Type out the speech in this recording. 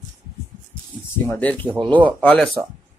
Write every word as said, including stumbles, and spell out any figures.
Em cima dele que rolou, olha só.